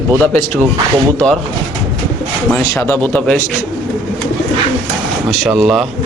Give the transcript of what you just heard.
Budapest কবুতর, মানে সাদা বুদাপেস্ট, মাশাআল্লাহ।